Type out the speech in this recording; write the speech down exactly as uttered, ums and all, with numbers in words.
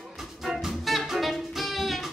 (no speech)